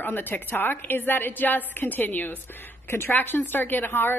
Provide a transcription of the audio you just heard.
On the TikTok is that it just continues. Contractions start getting hard.